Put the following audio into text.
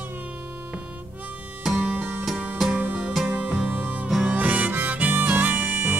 (no speech)